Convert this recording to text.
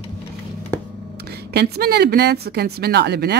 كنتمنى البنات.